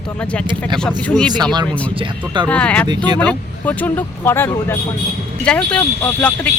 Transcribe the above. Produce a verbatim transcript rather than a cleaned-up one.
তো আমরা জ্যাকেট ফ্যাকেট সব কিছু নিয়ে বেরিয়ে পড়েছি। সামার মনে হচ্ছে, এতটা রোদ, একটু হ্যাঁ, এত মানে দেখিয়ে দাও। প্রচন্ড কড়া রোদ এখন। যাই হোক, তো ব্লগটা দেখতে।